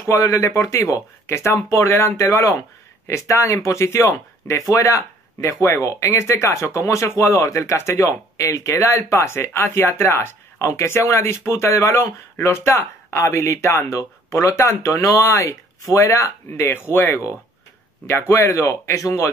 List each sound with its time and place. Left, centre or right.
0.0 s speech: left
18.3 s speech: left